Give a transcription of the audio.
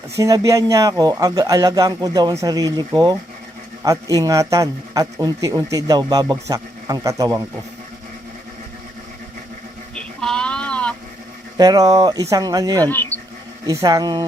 Sinabihan niya ako, alagaan ko daw ang sarili ko at ingatan at unti-unti daw babagsak ang katawan ko. Ah. Pero isang ano yun, isang